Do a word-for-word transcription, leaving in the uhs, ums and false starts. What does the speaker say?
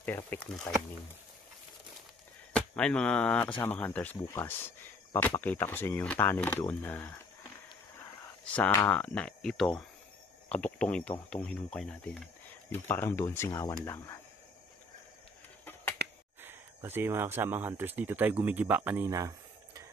Perfect na timing. Ngayon mga kasamang hunters, bukas papakita ko sa inyo yung tunnel doon na sa na ito, kaduktong ito, itong hinukay natin. Yung parang doon singawan lang. Kasi mga kasamang hunters, dito tayo gumigiba kanina.